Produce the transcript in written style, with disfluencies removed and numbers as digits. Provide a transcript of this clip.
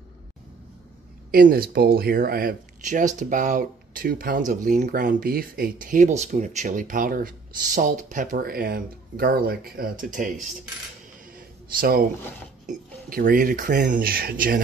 In this bowl here, I have just about 2 pounds of lean ground beef, a tablespoon of chili powder, salt, pepper, and garlic to taste. So get ready to cringe, Gen.